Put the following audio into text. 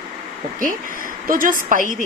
okay, तो जो